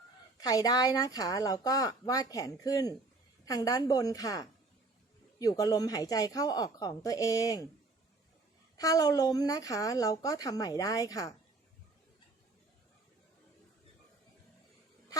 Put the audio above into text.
ใครได้นะคะ เราก็วาดแขนขึ้นทางด้านบนค่ะ อยู่กับลมหายใจเข้าออกของตัวเอง ถ้าเราล้มนะคะ เราก็ทำใหม่ได้ค่ะ